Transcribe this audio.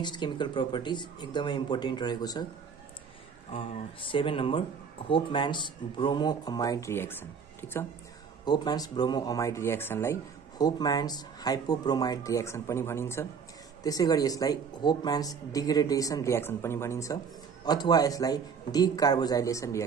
Next chemical properties एकदमै important रहेको छ। 7 नम्बर होपम्यान्स ब्रोमोअमाइड रियाक्सन, ठिक छ। होपम्यान्स ब्रोमोअमाइड रियाक्सनलाई होपम्यान्स हाइपोब्रोमाइड रियाक्सन पनि भनिन्छ। त्यसै गरी यसलाई होपम्यान्स डिग्रेडेसन रियाक्सन पनि भनिन्छ अथवा यसलाई डिकार्बोजाइलेसन।